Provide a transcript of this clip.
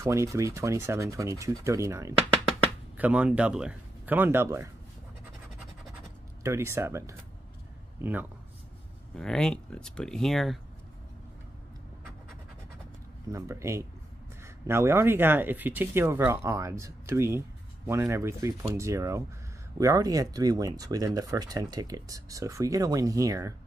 23, 27, 22, 39. Come on, doubler. Come on, doubler. 37. No. All right, let's put it here. Number 8. Now we already got, if you take the overall odds, 3, 1 in every 3.0, we already had 3 wins within the first 10 tickets. So if we get a win here,